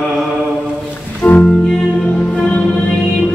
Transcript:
(no speech)